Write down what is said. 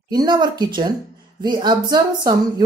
In our kitchen, we observe some